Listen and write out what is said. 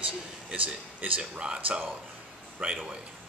Is it rots out right away.